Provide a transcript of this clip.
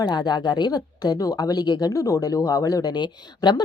ರೇವತನು ಅವಳಿಗೆ ಗಂಡು ನೋಡಲು ಅವಳೊಡನೆ ಬ್ರಹ್ಮ.